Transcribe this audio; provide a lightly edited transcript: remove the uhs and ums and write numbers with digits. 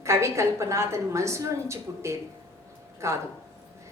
కవి కల్పన అతని మనసులో నుంచి పుట్టేది కాదు.